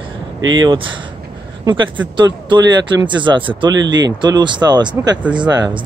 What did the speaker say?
И вот, ну как-то то ли акклиматизация, то ли лень, то ли усталость. Ну как-то, не знаю, с